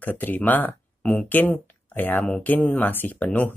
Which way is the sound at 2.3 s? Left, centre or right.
Centre.